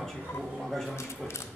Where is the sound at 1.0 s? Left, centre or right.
Left.